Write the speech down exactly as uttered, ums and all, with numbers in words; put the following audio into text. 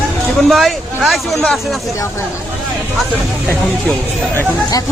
শিবন ভাই, এই শিবন ভাই, আসেন আসেন। দেওয়া হয়নি। এখন কি অবস্থা এখন? এখন।